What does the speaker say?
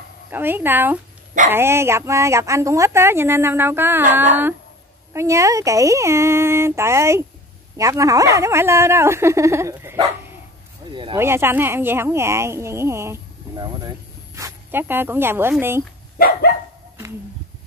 Có biết đâu. Tại gặp anh cũng ít á, cho nên em đâu có nhớ kỹ. Trời ơi, gặp mà hỏi chứ không phải lơ đâu. Bữa giờ xanh ha, em về không ngày, về nghỉ hè. Nào mới đi? Chắc cũng vài bữa em đi.